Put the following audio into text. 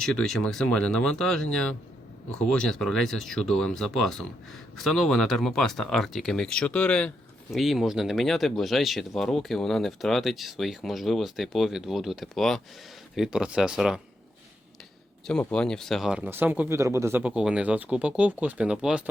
Учитуючи максимальне навантаження, охолодження справляється з чудовим запасом. Встановлена термопаста Arctic MX4, її можна не міняти, в ближайші 2 роки вона не втратить своїх можливостей по відводу тепла від процесора. В цьому плані все гарно. Сам комп'ютер буде запакований в заводську упаковку з пінопластом.